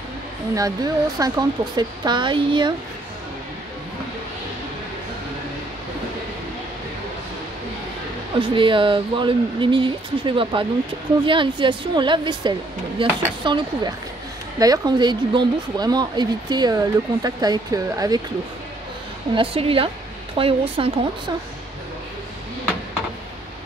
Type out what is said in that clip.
On a 2,50 € pour cette taille. Je voulais voir les millilitres, je ne les vois pas. Donc, convient à l'utilisation au lave-vaisselle. Bien sûr, sans le couvercle. D'ailleurs, quand vous avez du bambou, il faut vraiment éviter le contact avec l'eau. On a celui-là, 3,50 €.